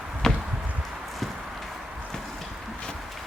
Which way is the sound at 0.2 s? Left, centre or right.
Centre.